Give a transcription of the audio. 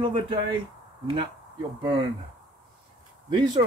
Of the day, Nat your burn. These are